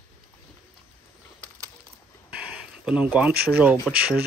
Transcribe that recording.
不能光吃肉不吃。